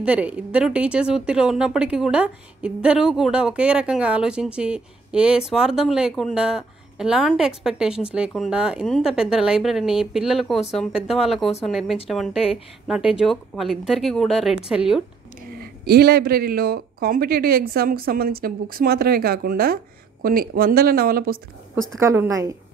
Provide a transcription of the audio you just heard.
ఇద్దరు టీచర్స్ వృత్తిలో ఉన్నప్పటికీ కూడా ఇద్దరూ కూడా ఒకే రకంగా ఆలోచించి ఏ స్వార్థం లేకుండా, ఎలాంటి ఎక్స్పెక్టేషన్స్ లేకుండా ఇంత పెద్ద లైబ్రరీని పిల్లల కోసం, పెద్దవాళ్ళ కోసం నిర్మించడం అంటే not a joke. వాళ్ళిద్దరికీ కూడా రెడ్ సెల్యూట్. ఈ లైబ్రరీలో కాంపిటేటివ్ ఎగ్జామ్కు సంబంధించిన బుక్స్ మాత్రమే కాకుండా కొన్ని వందల నవల పుస్తకాలు ఉన్నాయి.